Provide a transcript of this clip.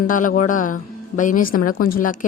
ఉండాలో కూడా భయం వేసింది అన్నమాట. కొంచెం లక్.